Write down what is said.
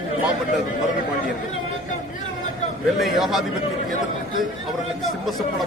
மாமன்னர் மருதுபாண்டியர்கள். வெள்ளை ஏகாதிபத்தியத்தை எதிர்த்து அவர்களுக்கு சிம்ம சொப்பனம்.